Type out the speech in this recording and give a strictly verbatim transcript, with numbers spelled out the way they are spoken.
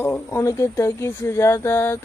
অনেকে তাকিয়েছিল যারা।